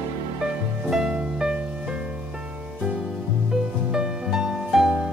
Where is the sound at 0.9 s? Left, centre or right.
Centre.